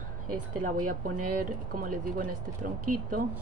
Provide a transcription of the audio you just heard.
La voy a poner, como les digo, en este tronquito.